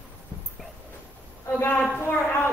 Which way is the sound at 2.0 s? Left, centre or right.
Left.